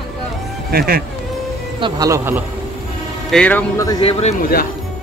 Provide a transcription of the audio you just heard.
না ভালো ভালো, এইরকম গুলোতে যেয়ে পরে মজা।